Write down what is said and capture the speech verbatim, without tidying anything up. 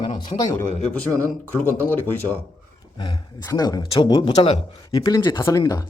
상당히 어려워요. 여기 보시면은 글루건 덩어리 보이죠? 예, 상당히 어려워요. 저거 못, 못 잘라요. 이 필름지 다 썰립니다.